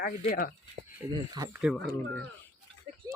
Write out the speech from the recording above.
আগে দেয়া এই যে খাইতে পারবো।